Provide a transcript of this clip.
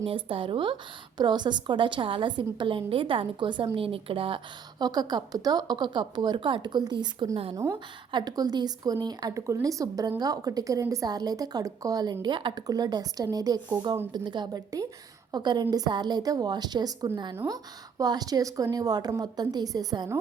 తినేస్తారు. ప్రాసెస్ కూడా చాలా సింపుల్ అండి. దానికోసం నేను ఇక్కడ ఒక కప్పుతో ఒక కప్పు వరకు అటుకులు తీసుకున్నాను. అటుకులు తీసుకొని అటుకుల్ని శుభ్రంగా 1కి 2 సార్లు అయితే కడుక్కోవాలండి. అటుకుల్లో డస్ట్ అనేది ఎక్కువగా ఉంటుంది కాబట్టి ఒక 2 సార్లు అయితే వాష్ చేసుకున్నాను. వాష్ చేసుకొని వాటర్ మొత్తం తీసేసాను.